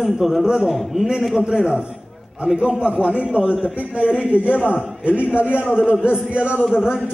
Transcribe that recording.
Del ruedo, Nene Contreras. A mi compa Juanito de Tepic Nayarit, que lleva el italiano de los despiadados del rancho.